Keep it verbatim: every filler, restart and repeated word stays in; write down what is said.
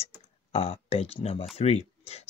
uh, page number three.